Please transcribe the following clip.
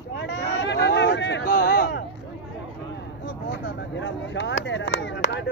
چھکا۔